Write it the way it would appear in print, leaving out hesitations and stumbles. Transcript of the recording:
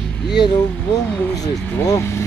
Hier, wo muss es, wo?